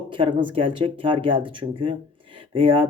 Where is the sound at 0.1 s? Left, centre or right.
Centre.